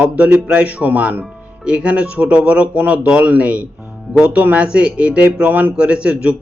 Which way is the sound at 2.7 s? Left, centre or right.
Right.